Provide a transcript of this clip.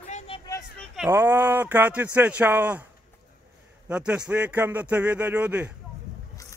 O, Katice, ćao. Da te slikam, da te vide ljudi.